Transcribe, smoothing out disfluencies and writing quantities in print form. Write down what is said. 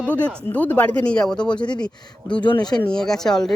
দুধ বাড়িতে নিয়ে যাবো। তো বলছে দিদি দুজন এসে নিয়ে গেছে অলরেডি।